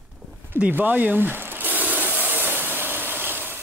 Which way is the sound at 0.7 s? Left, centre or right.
Right.